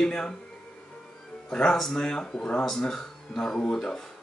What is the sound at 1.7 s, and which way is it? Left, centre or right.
Speech, centre.